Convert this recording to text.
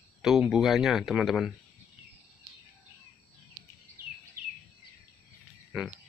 Tumbuhannya teman-teman.